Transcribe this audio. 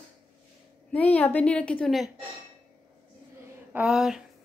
नहीं, यहाँ पे नहीं रखी तूने। और।